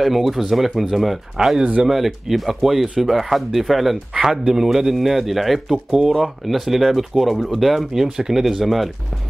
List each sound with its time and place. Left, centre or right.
0.0 s speech: centre
1.3 s speech: centre
4.1 s speech: centre
5.9 s speech: right
6.2 s speech: centre